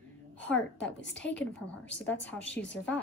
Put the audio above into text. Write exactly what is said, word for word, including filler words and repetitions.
heart that was taken from her, so that's how she survived.